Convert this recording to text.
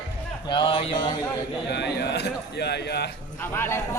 Ya.